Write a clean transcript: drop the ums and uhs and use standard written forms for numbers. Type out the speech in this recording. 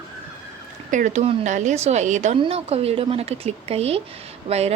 పెడుతూ ఉండాలి. సో ఏదన్నా ఒక వీడియో మనకి క్లిక్ అయ్యి వైరల్.